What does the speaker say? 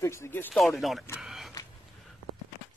Fixing to get started on it.